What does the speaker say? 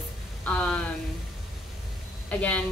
Again,